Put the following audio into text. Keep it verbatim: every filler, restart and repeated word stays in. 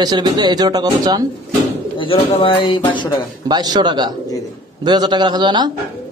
দেশের ভিতরে এই জোড়াটা কত চান? এই জোড়াটা ভাই বাইশশো টাকা। বাইশশো টাকা। জি জি। দুই হাজার টাকা রাখা যায় না?